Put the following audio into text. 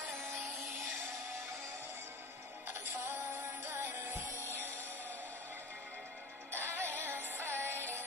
I'm following blindly. I am fighting.